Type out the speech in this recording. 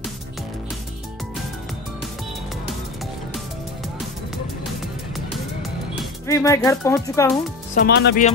अभी मैं घर पहुंच चुका हूं। सामान अभी हम।